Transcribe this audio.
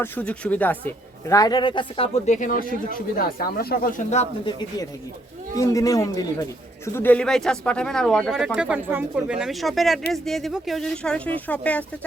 সুযোগ সুবিধা আছে, রাইডারের কাছে কাপড় দেখে নেওয়ার সুযোগ সুবিধা আছে। আমরা সকাল সন্ধ্যা আপনাদেরকে দিয়ে থাকি, 3 দিনে হোম ডেলিভারি। শুধু ডেলিভারি চার্জ পাঠাবেন আর অর্ডারটা অর্ডারটা কনফার্ম করবেন। আমি শপের অ্যাড্রেস দিয়ে দিব, কেউ যদি সরাসরি শপে আসতে চান।